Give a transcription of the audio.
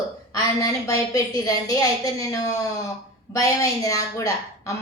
అని భయపెట్టిరండి. అయితే నేను భయం అయింది నాకు కూడా.